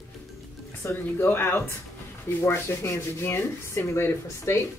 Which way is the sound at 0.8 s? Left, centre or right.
Left.